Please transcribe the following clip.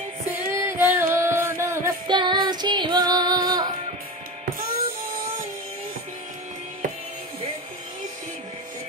素顔の私を思い切り抱きしめて。